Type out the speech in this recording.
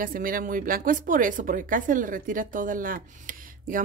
Se mira muy blanco. Es por eso, porque casi le retira toda la, digamos,